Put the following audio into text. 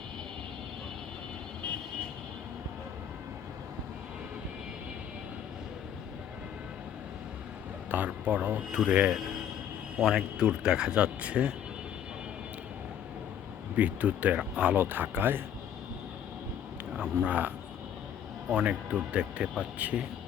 তারপরও দূরে অনেক দূর দেখা যাচ্ছে। বিদ্যুতের আলো থাকায় আমরা অনেক দূর দেখতে পাচ্ছি।